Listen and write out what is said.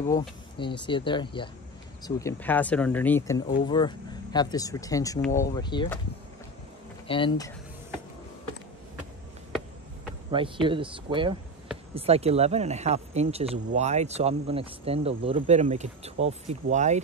Can you see it there? Yeah. So we can pass it underneath and over, have this retention wall over here. And right here, the square, it's like 11.5 inches wide. So I'm going to extend a little bit and make it 12 feet wide.